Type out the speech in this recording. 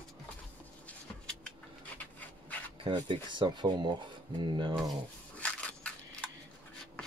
Can I take some foam off? No.